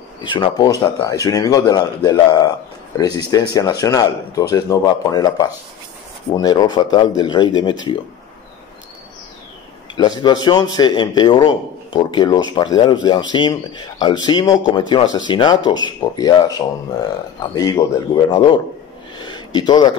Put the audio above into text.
Es un apóstata, es un enemigo de la resistencia nacional, entonces no va a poner la paz. Un error fatal del rey Demetrio. La situación se empeoró porque los partidarios de Alcimo cometieron asesinatos, porque ya son amigos del gobernador. Y toda